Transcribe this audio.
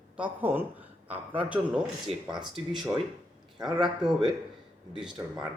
তখন আপনার জন্য যে পাঁচটি বিষয় খেয়াল রাখতে হবে ডিজিটাল।